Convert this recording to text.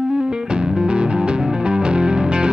(no speech)